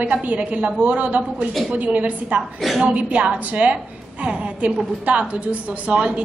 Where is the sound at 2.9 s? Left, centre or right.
Right.